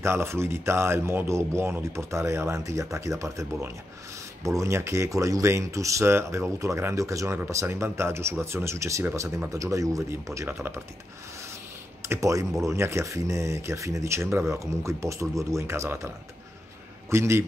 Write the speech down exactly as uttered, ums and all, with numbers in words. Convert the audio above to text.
La fluidità e il modo buono di portare avanti gli attacchi da parte del Bologna. Bologna che con la Juventus aveva avuto la grande occasione per passare in vantaggio, sull'azione successiva è passata in vantaggio la Juve, lì un po' girata la partita. E poi un Bologna che a fine, che a fine dicembre aveva comunque imposto il due a due in casa all'Atalanta. Quindi